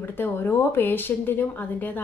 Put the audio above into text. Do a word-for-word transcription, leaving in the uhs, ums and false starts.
ഇവിടുത്തെ ഓരോ പേഷ്യൻറ്റിനും അതിൻ്റേതായ.